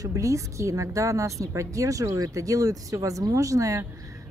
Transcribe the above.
Близкие иногда нас не поддерживают, а делают все возможное,